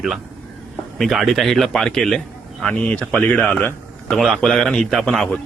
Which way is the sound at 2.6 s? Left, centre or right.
Centre.